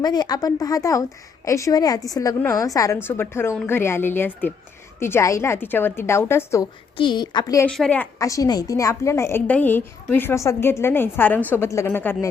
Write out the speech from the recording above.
मध्ये आपण पाहत आहोत, ऐश्वर्या तिचं लग्न सारंगसोबत ठरवून घरी आलेली असते. तिच्या आईला तिच्यावरती डाऊट असतो की आपली ऐश्वर्या अशी नाही, तिने आपल्याला एकदाही विश्वासात घेतलं नाही सारंगसोबत लग्न करण्याच्या.